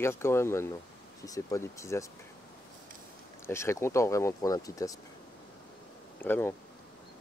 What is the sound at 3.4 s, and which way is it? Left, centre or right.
Speech, centre.